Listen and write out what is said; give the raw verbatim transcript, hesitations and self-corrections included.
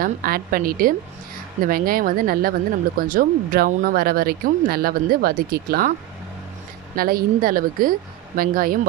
Add பண்ணிவிட்டு இந்த வெங்காயம் வந்து நல்லா வந்து நம்மளுக்கு கொஞ்சம் ப்ரௌனாக வர வரைக்கும் நல்லா வந்து வதக்கிக்கலாம். நல்லா இந்த அளவுக்கு வெங்காயம்.